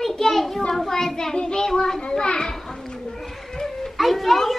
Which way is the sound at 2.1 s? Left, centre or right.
Centre.